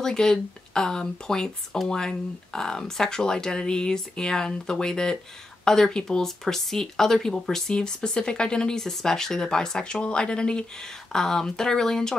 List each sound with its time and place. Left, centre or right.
0.0 s speech: centre